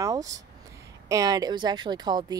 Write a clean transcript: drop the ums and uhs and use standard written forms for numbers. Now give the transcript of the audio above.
And it was actually called the